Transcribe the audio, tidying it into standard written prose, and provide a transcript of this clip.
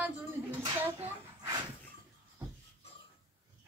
من جور می‌دونم. چیکار کن؟